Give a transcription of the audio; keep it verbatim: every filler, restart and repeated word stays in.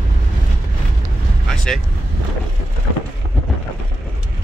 Nice, eh?